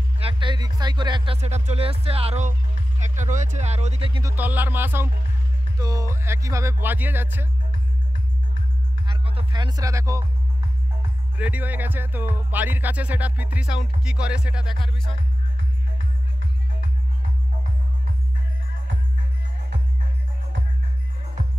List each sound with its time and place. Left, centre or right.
0.2 s speech: centre
4.4 s speech: centre
9.0 s music: centre
11.3 s speech: centre